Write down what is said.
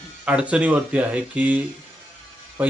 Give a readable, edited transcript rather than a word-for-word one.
अडचणीवरती आहे की.